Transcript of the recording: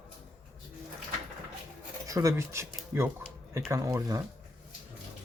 Şurada bir çip yok. Ekran orijinal.